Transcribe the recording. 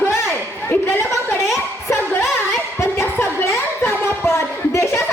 आहे. इथल्या लोकांकडे सगळं आहे, पण त्या सगळ्यांचा वापर देशासाठी.